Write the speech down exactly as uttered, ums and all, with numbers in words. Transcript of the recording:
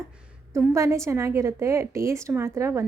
ತುಂಬಾ ಚೆನ್ನಾಗಿರುತ್ತೆ ಟೇಸ್ಟ್ ಮಾತ್ರ. ಒಂದು.